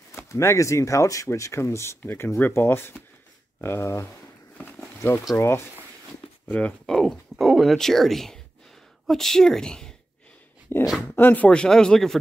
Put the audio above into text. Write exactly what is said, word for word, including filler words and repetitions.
Magazine pouch, which comes, that can rip off, uh, Velcro off. But, uh, oh, oh, and a charity. A charity. Yeah, unfortunately, I was looking for